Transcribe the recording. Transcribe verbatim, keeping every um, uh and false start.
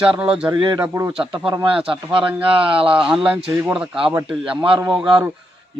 విచారణలో జరిగేటప్పుడు చట్టపరమైన చట్టపరంగా అలా ఆన్లైన్ చేయకూడదు కాబట్టి ఎంఆర్ఓ గారు.